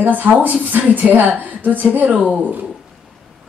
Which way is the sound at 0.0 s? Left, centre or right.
Right.